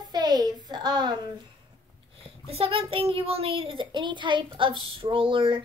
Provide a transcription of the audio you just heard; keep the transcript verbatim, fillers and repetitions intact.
Faith. Um, the second thing you will need is any type of stroller.